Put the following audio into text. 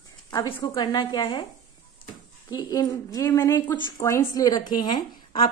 अब इसको करना क्या है कि ये मैंने कुछ कॉइन्स ले रखे हैं। आप।